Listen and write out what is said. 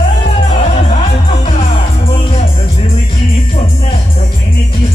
பொல்லாத சிறுக்கி பொன்னாட்டம் மினுக்கி.